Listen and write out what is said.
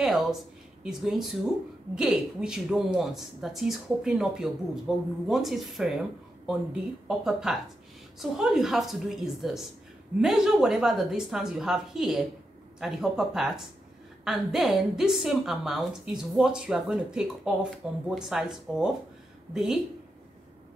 Else it's going to gape, which you don't want. That is opening up your boobs, but we want it firm on the upper part. So all you have to do is this: measure whatever the distance you have here at the upper part, and then this same amount is what you are going to take off on both sides of the